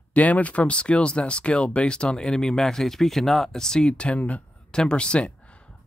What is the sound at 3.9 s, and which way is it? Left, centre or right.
Speech, left.